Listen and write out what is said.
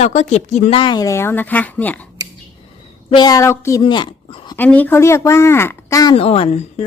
เราก็เก็บกินได้แล้วนะคะ เนี่ย เวลาเรากินเนี่ย อันนี้เขาเรียกว่าก้านอ่อน